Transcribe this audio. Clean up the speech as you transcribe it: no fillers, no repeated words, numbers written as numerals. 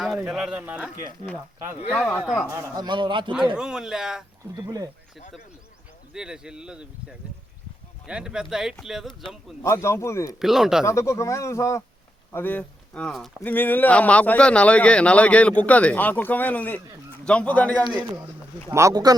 తెల్లారుజాము 4కే కాదు. అక్కడ. మనం రాత్రి రూమ్ ఉందిలే. చిరుతపులే. చిత్తపులి ఇది సెల్లులో చూపించేది. ఏంటి పెద్ద హైట్ లేదు, జంప్ ఉంది. ఆ జంప్ ఉంది. పిల్ల ఉంటుంది. పెద్ద కుక్కమైన ఉంది సార్ అది. ఇది మీది ఉందిలే. మా కుక్క 40 కేజీల కుక్క అది. ఆ కుక్కమైన ఉంది, జంపు దండిగా ఉంది. మా కుక్క.